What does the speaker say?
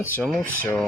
На цьому все.